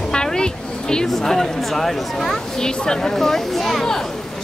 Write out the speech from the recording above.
Harry, are you recording? Inside as well. Are you still recording? Yeah.